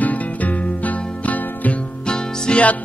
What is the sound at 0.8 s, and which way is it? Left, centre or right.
Music, left.